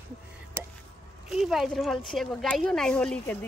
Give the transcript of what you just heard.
की बाजि रहल छी? एगो गाइयो नहि होली के दिन।